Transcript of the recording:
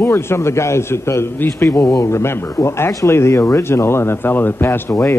Who are some of the guys that these people will remember? Well, actually, the original, and a fellow that passed away,